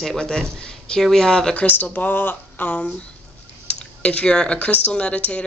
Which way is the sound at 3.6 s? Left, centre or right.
Centre.